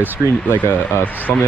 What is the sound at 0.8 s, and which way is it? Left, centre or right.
Speech, left.